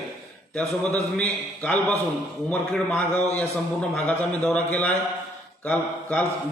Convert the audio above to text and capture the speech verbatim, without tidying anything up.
त्यासोबतच मी कालपासून उमरखेड, महागाव या संपूर्ण भागाचा मी दौरा केला आहे. काल काल.